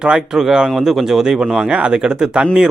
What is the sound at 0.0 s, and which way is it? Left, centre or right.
Speech, right.